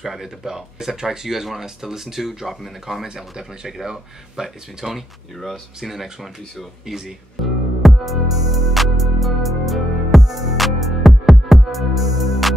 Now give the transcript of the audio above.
Subscribe, hit the bell. If you have tracks you guys want us to listen to, drop them in the comments and we'll definitely check it out. But it's been Tony. You Russ. See you in the next one. Peace out. Easy.